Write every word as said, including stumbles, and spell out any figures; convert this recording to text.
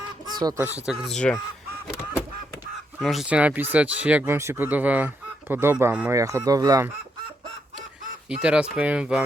Co to się tak drze? Możecie napisać, jak wam się podoba, podoba moja hodowla. I teraz powiem wam.